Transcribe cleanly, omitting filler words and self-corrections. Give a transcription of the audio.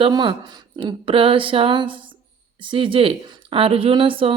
प्रशासिजे. Arjun.